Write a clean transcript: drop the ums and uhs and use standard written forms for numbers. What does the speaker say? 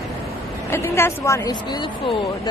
I think that's one is beautiful.